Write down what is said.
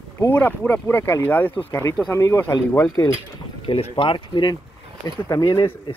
Pura, pura, pura calidad estos carritos, amigos, al igual que el Spark. Miren, este también es